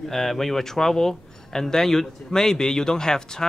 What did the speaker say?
When you travel, and then you maybe you don't have time.